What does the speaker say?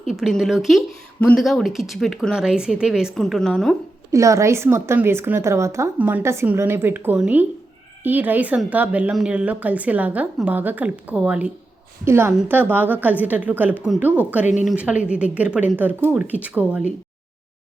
ఇప్పుడు ఇందులోకి ముందుగా ఉడికించి పెట్టుకున్న రైస్ అయితే వేసుకుంటున్నాను. ఇలా రైస్ మొత్తం వేసుకున్న తర్వాత మంట సిమ్లోనే పెట్టుకొని ఈ రైస్ అంతా బెల్లం నీళ్ళలో కలిసేలాగా బాగా కలుపుకోవాలి. ఇలా అంతా బాగా కలిసేటట్లు కలుపుకుంటూ ఒక్క 2 నిమిషాలు ఇది దగ్గర పడేంత వరకు ఉడికించుకోవాలి.